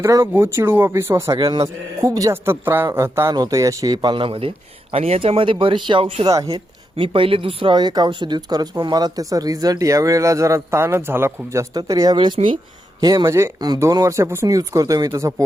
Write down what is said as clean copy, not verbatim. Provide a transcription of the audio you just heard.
मित्रांनो, गोचिड व पिसवा सगळ्यांना खूप जास्त ताण होतो या शेळी पालनामध्ये आणि याच्यामध्ये बरीचशी औषधं आहेत. मी पहिले दुसरा एक औषध यूज करायचो, पण मला त्याचा रिझल्ट यावेळेला जरा ताणच झाला खूप जास्त. तर यावेळेस मी हे म्हणजे 2 वर्षापासून यूज करतोय मी तसं.